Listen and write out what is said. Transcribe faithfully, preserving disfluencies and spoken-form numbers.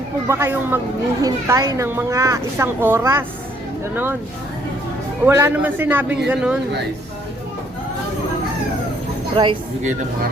Po ba kayong maghihintay ng mga isang oras? Ganon. Wala naman sinabing ganon. Rice. Rice. Bigay ng mga.